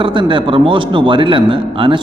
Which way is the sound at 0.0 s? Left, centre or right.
Centre.